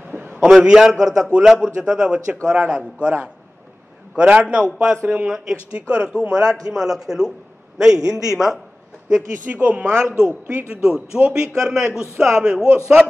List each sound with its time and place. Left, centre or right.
0.1 s a sound: right
0.4 s a man's voice: centre
6.7 s a man's voice: centre
7.9 s a man's voice: right
8.3 s a man's voice: centre
9.5 s a woman's voice: right
10.7 s a man's voice: centre